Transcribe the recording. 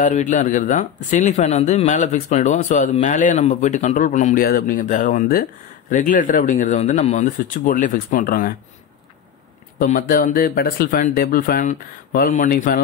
எல்லார் வீட்டிலும் இருக்கிறது தான். சீலிங் ஃபேன் வந்து மேலே ஃபிக்ஸ் பண்ணிவிடுவோம். ஸோ அது மேலேயே நம்ம போயிட்டு கண்ட்ரோல் பண்ண முடியாது அப்படிங்கிறதுக்காக வந்து ரெகுலேட்டர் அப்படிங்கிறத வந்து நம்ம வந்து சுவிட்ச் போர்ட்லேயே ஃபிக்ஸ் பண்ணுறோங்க. இப்போ மற்ற வந்து pedestal fan, table fan, wall mounting fan.